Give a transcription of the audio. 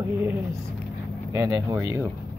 He is. And then who are you?